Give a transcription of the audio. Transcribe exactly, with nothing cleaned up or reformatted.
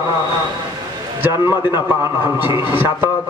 ଜନ୍ମଦିନ ପାଳନ ହେଉଛି। ସାତ।